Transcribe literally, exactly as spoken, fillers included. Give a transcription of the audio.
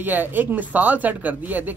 है, एक मिसाल सेट कर दी है।